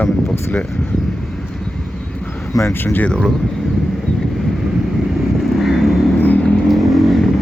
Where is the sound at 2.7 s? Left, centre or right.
Left.